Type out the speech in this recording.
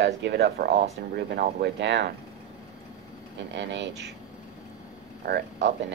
Guys, give it up for Austin Rubin all the way down in NH. Or up in